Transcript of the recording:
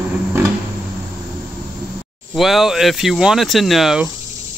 Well, if you wanted to know,